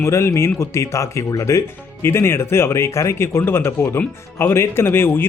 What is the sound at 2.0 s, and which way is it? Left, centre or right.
Speech, left.